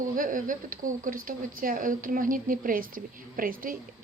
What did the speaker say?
Випадку використовується електромагнітний пристрій.